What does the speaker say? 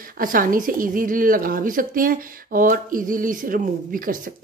आसानी से इजीली लगा भी सकते हैं और इजीली इसे रिमूव भी कर सकते हैं।